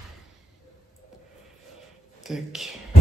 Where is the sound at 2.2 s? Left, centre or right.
Centre.